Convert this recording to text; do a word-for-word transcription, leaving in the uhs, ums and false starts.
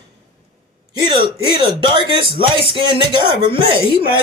He the he the darkest light skinned nigga I ever met. He might.